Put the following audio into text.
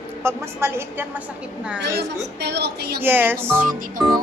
Pag mas maliit yan, masakit na. Pero okay yung dito mo, yung dito mo.